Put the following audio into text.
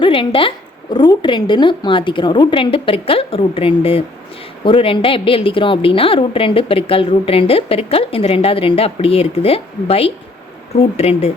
ஒரு ரெண்டை ரூட் ரெண்டுன்னு மாற்றிக்கிறோம். ரூட் ரெண்டு பெருக்கல் ரூட் ரெண்டு. ஒரு ரெண்டை எப்படி எழுதிக்கிறோம் அப்படின்னா ரூட் ரெண்டு பெருக்கல் ரூட் ரெண்டு பெருக்கல் இந்த ரெண்டாவது ரெண்டு அப்படியே இருக்குது பை ரூட் ரெண்டு.